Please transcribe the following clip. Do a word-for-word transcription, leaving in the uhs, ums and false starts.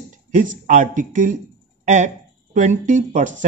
His article at twenty percent.